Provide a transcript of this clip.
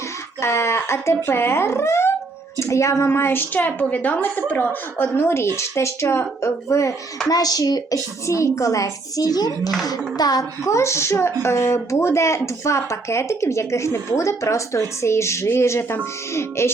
А тепер я вам маю ще повідомити про одну річ, те, що в нашій ось цій колекції також буде два пакетики, в яких не буде просто цієї жижі там.